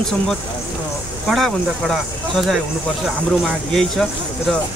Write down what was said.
सम्भव कडाभन्दा कडा सजाय हुनुपर्छ, हाम्रो माग यही छ। र।